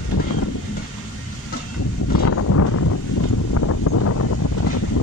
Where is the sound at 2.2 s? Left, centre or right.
Left.